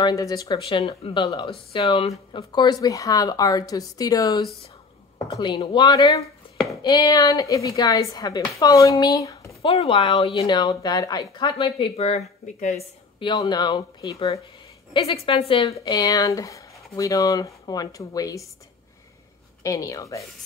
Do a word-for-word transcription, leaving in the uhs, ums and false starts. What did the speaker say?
Are in the description below. So of course we have our Tostitos clean water, and if you guys have been following me for a while, you know that I cut my paper because we all know paper is expensive and we don't want to waste any of it.